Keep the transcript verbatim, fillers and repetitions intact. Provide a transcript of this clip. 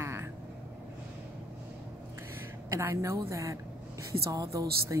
And I know that he's all those things.